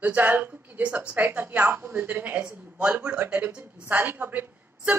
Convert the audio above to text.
तो चैनल को कीजिए सब्सक्राइब ताकि आपको मिलते रहे ऐसे ही बॉलीवुड और टेलीविजन की सारी खबरें।